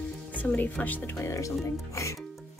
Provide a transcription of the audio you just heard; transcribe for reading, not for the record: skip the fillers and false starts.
Somebody flushed the toilet or something.